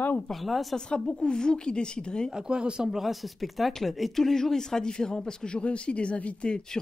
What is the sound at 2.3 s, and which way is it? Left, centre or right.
Speech, right.